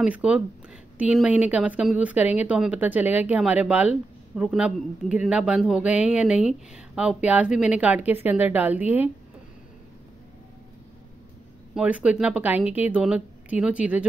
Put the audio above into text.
हम इसको 3 महीने कम से कम यूज़ करेंगे तो हमें पता चलेगा कि हमारे बाल रुकना गिरना बंद हो गए हैं या नहीं। और प्याज भी मैंने काट के इसके अंदर डाल दी है और इसको इतना पकाएंगे कि दोनों तीनों चीज़ें जो।